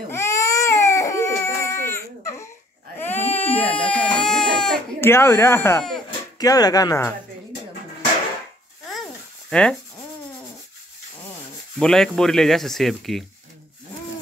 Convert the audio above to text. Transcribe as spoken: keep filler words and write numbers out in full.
क्या हो रहा, क्या हो रहा गाना है? बोला एक बोरी ले जाए सेब की।